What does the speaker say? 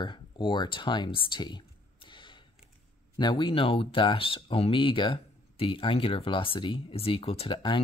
R times t. Now we know that omega, the angular velocity, is equal to the